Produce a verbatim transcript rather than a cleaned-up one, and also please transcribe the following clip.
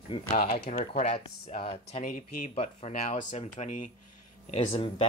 Uh, I can record at uh, ten eighty p, but for now seven twenty is the best.